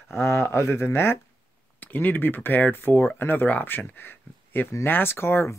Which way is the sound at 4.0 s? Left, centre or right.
Left.